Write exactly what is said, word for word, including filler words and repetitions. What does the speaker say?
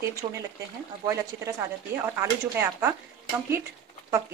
तेल छोड़ने लगते हैं और बॉयल अच्छी तरह से आ जाती है और आलू जो है आपका कंप्लीट पक गया।